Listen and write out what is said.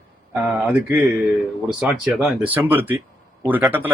அதுக்கு ஒரு சாட்சியா தான் இந்த செம்பருத்தி. ஒரு கட்டத்துல.